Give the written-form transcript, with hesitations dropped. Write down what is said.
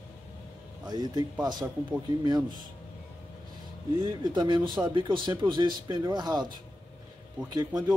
Aí tem que passar com um pouquinho menos. E também não sabia que eu sempre usei esse pneu errado. Porque quando eu